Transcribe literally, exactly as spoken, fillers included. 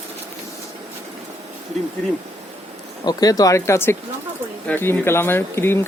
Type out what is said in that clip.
Cream cream. ওকে, তো আরেকটা আছে ক্রিম কালারের, ক্রিম।